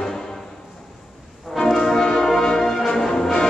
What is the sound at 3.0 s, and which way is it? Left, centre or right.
Music, centre.